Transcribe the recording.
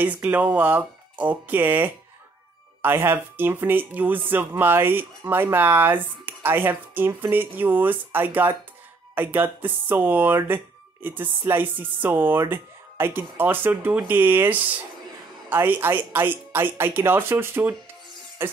Glow up. Okay. I have infinite use of my mask. I have infinite use. I got the sword. It's a slicey sword. I can also do this. I can also shoot a